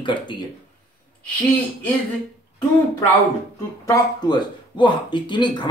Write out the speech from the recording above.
करती है। She is too proud to talk to us. वो इतनी।